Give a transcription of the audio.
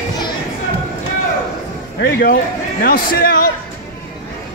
There you go. Now sit out.